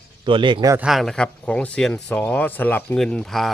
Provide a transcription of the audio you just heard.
ตัวเลขแนวทางนะครับของเซียนสอสลับเงินพา